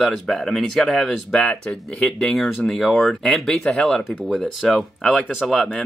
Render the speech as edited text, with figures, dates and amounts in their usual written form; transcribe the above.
His bat. I mean, he's got to have his bat to hit dingers in the yard and beat the hell out of people with it. So I like this a lot, man.